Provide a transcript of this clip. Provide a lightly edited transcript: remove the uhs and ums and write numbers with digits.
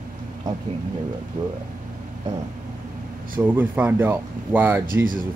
I can't hear it good. So we're going to find out why Jesus was.